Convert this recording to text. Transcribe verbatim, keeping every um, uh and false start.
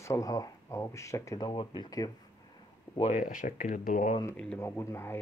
أوصلها اهو بالشكل دوت بال curve، واشكل الدوران اللي موجود معايا.